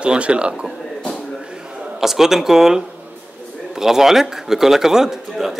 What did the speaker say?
התיאטרון של עכו. אז קודם כל, בראבו עלק וכל הכבוד. תודה.